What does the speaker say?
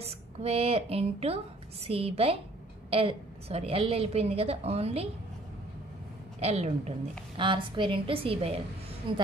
Square into C by L, sorry, L వెళ్ళిపోయింది కదా, only L ఉంటుంది. R square into C by L.